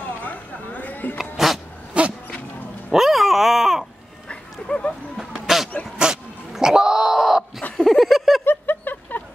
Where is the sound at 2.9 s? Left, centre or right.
Centre.